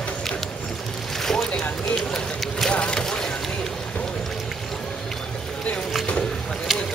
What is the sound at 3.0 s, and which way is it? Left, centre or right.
Vehicle, centre.